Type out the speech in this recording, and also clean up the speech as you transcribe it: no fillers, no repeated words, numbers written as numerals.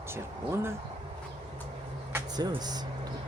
Червона. Це ось тут.